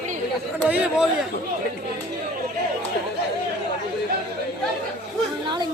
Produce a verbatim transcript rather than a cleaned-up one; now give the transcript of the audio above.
போவியா? நாளைக்கு.